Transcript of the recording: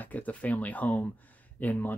At the family home in